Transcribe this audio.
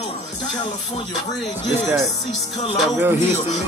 California red, yeah, cease color that real Houston.